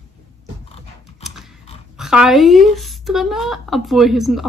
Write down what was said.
Preis drin, obwohl hier sind auch